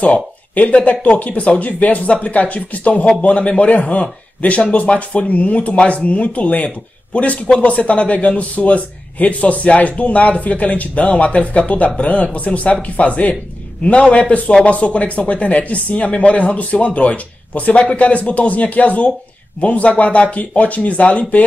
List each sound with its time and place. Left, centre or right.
0.0 s speech: left